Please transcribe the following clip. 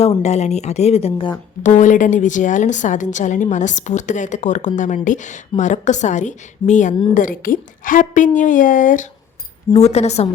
ఉండాలని, అదేవిధంగా బోలెడని విజయాలను సాధించాలని మనస్ఫూర్తిగా అయితే కోరుకుందామండి. మరొక్కసారి మీ అందరికీ happy new year. నూతన.